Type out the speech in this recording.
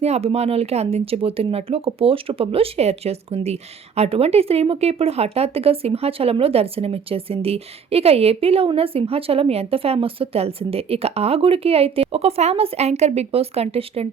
అభిమానులకి అందించబోతున్నట్లు ఒక పోస్ట్ రూపంలో షేర్ చేసుకుంది. అటువంటి శ్రీముఖి ఇప్పుడు హఠాత్తుగా సింహాచలంలో దర్శనమిచ్చేసింది. ఇక ఏపీలో ఉన్న సింహాచలం ఎంత ఫేమస్ తెలిసిందే. ఇక ఆ గుడికి అయితే ఒక famous anchor, Bigg Boss contestant.